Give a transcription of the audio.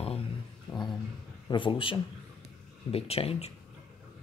Revolution, big change.